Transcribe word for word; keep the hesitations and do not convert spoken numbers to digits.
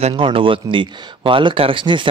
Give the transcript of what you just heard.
విధంగా ఉండబోతుంది. వాళ్ళు కరెక్షన్.